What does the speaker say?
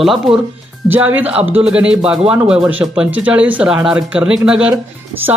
सोलापूर, जावेद अब्दुल गनी बागवान, वयवर्ष 45, राहणार कर्णिकनगर.